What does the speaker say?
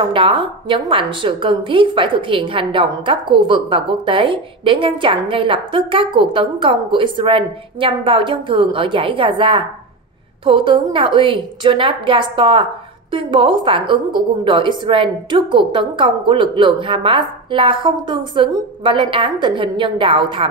Trong đó, nhấn mạnh sự cần thiết phải thực hiện hành động cấp khu vực và quốc tế để ngăn chặn ngay lập tức các cuộc tấn công của Israel nhằm vào dân thường ở dải Gaza. Thủ tướng Na Uy Jonas Gahr Støre tuyên bố phản ứng của quân đội Israel trước cuộc tấn công của lực lượng Hamas là không tương xứng và lên án tình hình nhân đạo thảm.